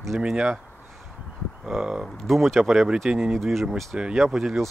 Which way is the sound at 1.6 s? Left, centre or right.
Centre.